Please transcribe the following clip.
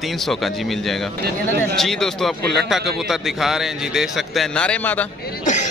300 का जी मिल जाएगा। जी दोस्तों आपको लट्ठा कबूतर दिखा रहे हैं जी, देख सकते हैं नारे मादा।